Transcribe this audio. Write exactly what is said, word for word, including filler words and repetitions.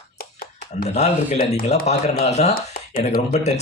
அந்த நாள் இருக்குல்ல, நீங்களாம் பார்க்குற நாள் தான் எனக்கு ரொம்ப டென்ஷன்.